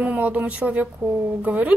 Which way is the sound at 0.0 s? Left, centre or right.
Right.